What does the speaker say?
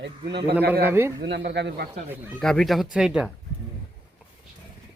দুই নম্বর গাভী? দুই নম্বর গাভীর বাচ্চা দেখেন। গাভীটা হচ্ছে এইটা।